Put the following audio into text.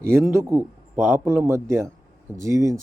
ఎందుకు పాపుల మధ్య జీవించాలి?